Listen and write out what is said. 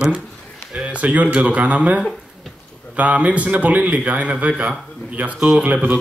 Σε Unity το κάναμε. Τα memes είναι πολύ λίγα, είναι 10. Γι' αυτό βλέπετε.